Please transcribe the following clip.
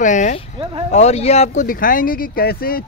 रहे हैं और ये आपको दिखाएंगे कि कैसे।